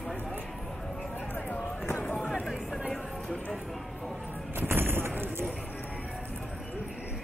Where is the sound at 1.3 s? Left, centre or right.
Left.